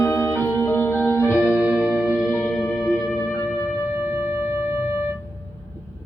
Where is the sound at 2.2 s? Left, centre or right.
Left.